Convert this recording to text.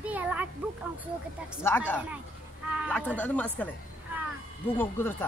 Lacag buug aan kusoo gataa. Lacag ah? Lacagta hadda adima iskale? Buug ma ku gadartaa?